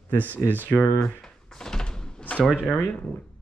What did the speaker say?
This is your storage area.